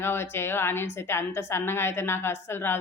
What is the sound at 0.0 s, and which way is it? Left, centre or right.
A woman's voice, left.